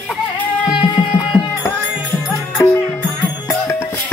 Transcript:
(no speech)